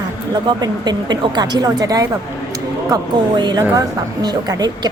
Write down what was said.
สแล้วก็เป็นโอกาสที่เราจะได้แบบ กอบโกย แล้วก็แบบมีโอกาสได้เก็บ